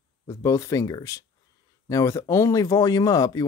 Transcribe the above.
with both fingers. Now with only volume up, you